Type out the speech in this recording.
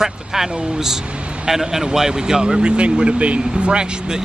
Prep the panels, and away we go. Everything would have been fresh, but